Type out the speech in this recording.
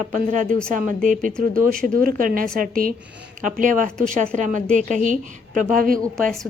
15 दिवसामध्ये पितृदोष दूर करण्यासाठी आपल्या वास्तुशास्त्रामध्ये काही प्रभावी उपाय.